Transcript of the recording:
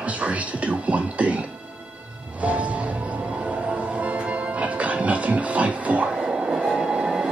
I was raised to do one thing. But I've got nothing to fight for.